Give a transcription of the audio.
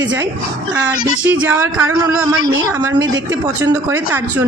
যাই। আর বেশি যাওয়ার কারণ হলো আমার মেয়ে দেখতে পছন্দ করে তার জন্য।